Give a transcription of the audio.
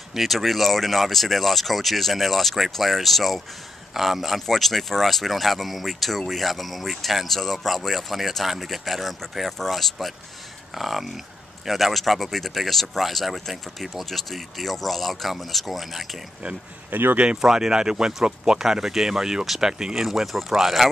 Need to reload, and obviously they lost coaches and they lost great players. So unfortunately for us, we don't have them in week 2. We have them in week 10. So they'll probably have plenty of time to get better and prepare for us. But you know, that was probably the biggest surprise, I would think, for people, just the overall outcome and the score in that game. And in your game Friday night at Winthrop, what kind of a game are you expecting in Winthrop Friday?